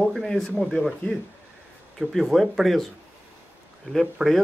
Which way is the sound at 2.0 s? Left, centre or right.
Centre.